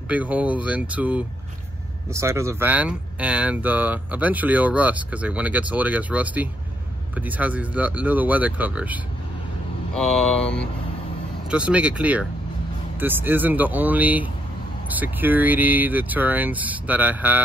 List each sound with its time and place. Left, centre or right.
0.1 s speech: centre